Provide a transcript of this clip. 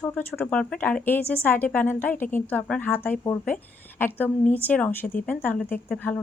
ছোট ছোট বল প্রিন্ট। আর এই যে সাইডে প্যানেলটা, এটা কিন্তু আপনার হাতায় পড়বে, একদম নিচের অংশে দিবেন, তাহলে দেখতে ভালো।